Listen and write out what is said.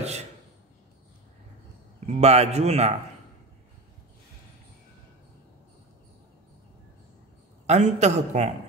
બાજુના અંતઃકોણ.